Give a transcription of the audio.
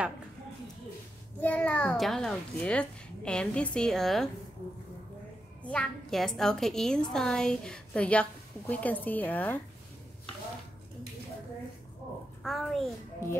Yellow. Yellow, good. And this is a Yak. Yes, okay. Inside the yak, we can see a Orange.